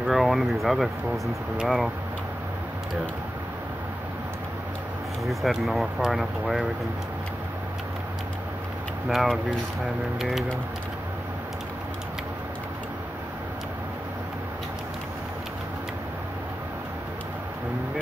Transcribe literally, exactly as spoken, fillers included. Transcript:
Grow one of these other fools into the battle. Yeah. He's heading over far enough away, we can... Now would be the time to engage him. Engage.